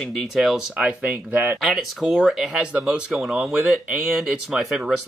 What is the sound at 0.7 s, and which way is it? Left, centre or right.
Speech, centre.